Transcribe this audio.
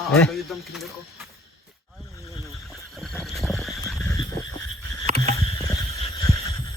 యుద్ధం కిందకు.